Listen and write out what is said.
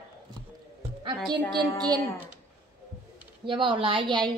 อ่ะ กิน กิน กิน อย่าเว้าหลายใหญ่